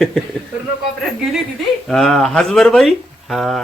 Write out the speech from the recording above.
पूर्ण कोपऱ्यात गेली होती ती. हा, हसबर बाई हा.